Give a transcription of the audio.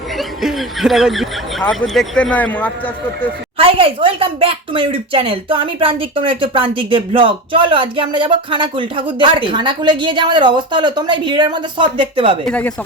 দেখো, ঠাকুর দেখতে নয়, মাছ চাষ করতে। Hi guys, welcome back to my YouTube channel. তো আমি প্রান্তিক, তোমরা একটু প্রান্তিক দেব ব্লগ। চলো আজকে আমরা যাবো খানাকুল ঠাকুর দেখতে। আর খানাকুলে গিয়ে যে আমাদের অবস্থা হলো, তোমরা এই ভিডিওর মধ্যে সব দেখতে পাবে। আজকে।